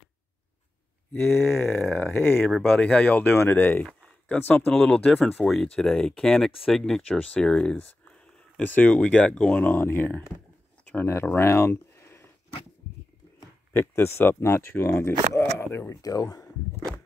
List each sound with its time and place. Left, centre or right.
1.1 s speech: left
9.7 s speech: left
11.3 s a sound: left
13.7 s speech: left
16.0 s speech: left